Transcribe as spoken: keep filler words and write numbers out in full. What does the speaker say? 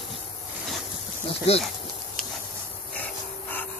That's good.